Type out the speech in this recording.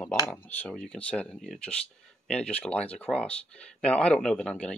The bottom, so you can set and it just glides across. Now I don't know that I'm going to